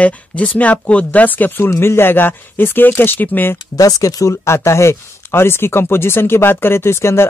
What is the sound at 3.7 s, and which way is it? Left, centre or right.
Speech, left.